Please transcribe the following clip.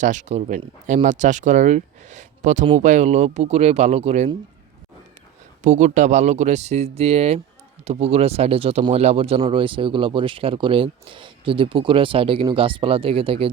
চাষ করবেন। এই মাছ চাষ করার প্রথম উপায় হলো পুকুরটা ভালো করে সেচ দিয়ে, তো পুকুরের সাইডে যত ময়লা আবর্জনা রয়েছে ওইগুলো পরিষ্কার করে, যদি পুকুরের সাইডে কোনো গাছপালা থেকে থাকে।